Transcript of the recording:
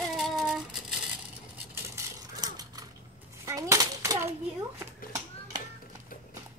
I need to show you.